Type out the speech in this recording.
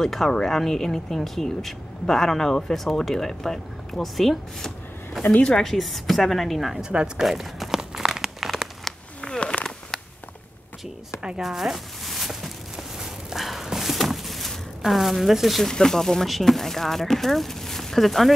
Cover it. I don't need anything huge, but I don't know if this will do it, but we'll see. And these were actually $7.99, so that's good. Jeez, I got this is just the bubble machine I got her because it's under.